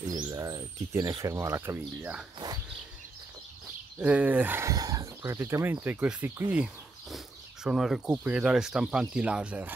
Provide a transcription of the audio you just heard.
Ti tiene fermo alla caviglia. Praticamente questi qui sono recuperi dalle stampanti laser.